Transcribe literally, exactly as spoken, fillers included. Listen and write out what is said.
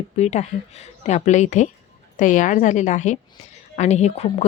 पीठ आहे ते आपलं इथे तयार झालेलं आहे आणि हे खूप.